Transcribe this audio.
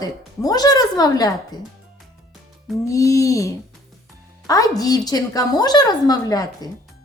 Може розмовляти? Ні. А дівчинка може розмовляти?